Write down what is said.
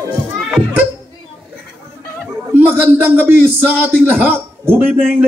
Magandang gabi sa ating lahat. Good evening.